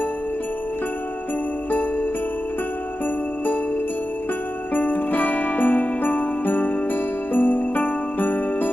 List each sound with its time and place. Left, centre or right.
4.7 s jingle bell: left